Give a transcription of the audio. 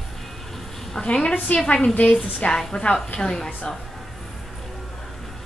Okay, I'm gonna see if I can daze this guy without killing myself.